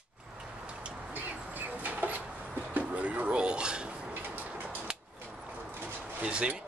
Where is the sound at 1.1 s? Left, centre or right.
Right; by 3.9 s centre.